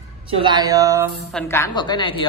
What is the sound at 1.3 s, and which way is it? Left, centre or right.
A woman's voice, centre.